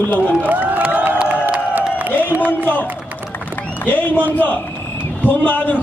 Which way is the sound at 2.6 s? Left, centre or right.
Left.